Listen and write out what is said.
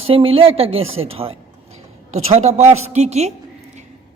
মিলে একটা gas set হয়। তো ছয়টা পার্টস কি কি?